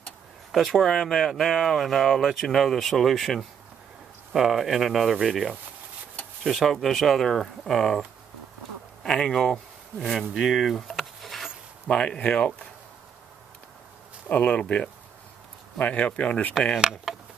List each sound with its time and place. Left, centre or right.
0.5 s speech: centre
9.0 s speech: centre
10.4 s a sound: centre
11.9 s speech: centre
14.3 s speech: left
16.7 s speech: centre